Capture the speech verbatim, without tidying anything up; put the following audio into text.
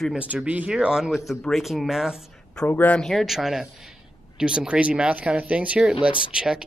Mister B here, on with the Breaking Math program here, trying to do some crazy math kind of things here. Let's check.